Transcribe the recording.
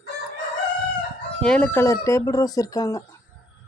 7 colour table rose இருக்காங்க.